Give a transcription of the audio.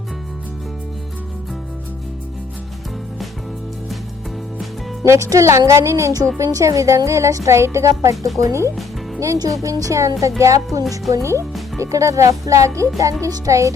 Next లంగాని నేను చూపించే విధంగా ఇలా స్ట్రైట్గా పట్టుకొని నేను చూపించే అంత గ్యాప్ ఉంచుకొని ఇక్కడ రఫ్ లాగి దానికి స్ట్రైట్.